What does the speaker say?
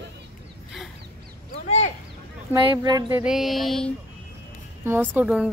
मैं ब्रेड दे दे, मैं उसको ढूंढ।